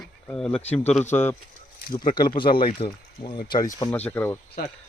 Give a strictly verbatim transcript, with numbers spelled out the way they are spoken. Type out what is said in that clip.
अ, लक्ष्मी तरूचा जो प्रकल्प चालला इथं चाळीस पन्नास एकरावर. साठ.